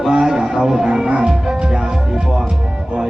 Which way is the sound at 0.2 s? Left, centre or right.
Centre.